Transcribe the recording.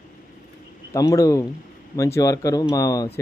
తమ్ముడు మంచి వర్కరు. మా.